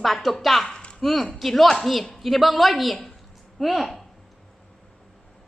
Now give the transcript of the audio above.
บาทจบจ้ะ กินโลดนี่ กินให้เบิ่งเลยนี่